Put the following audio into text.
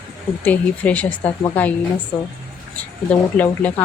मग तेही फ्रेश असतात, मग काही नसतं. एकदम उठल्या उठल्या.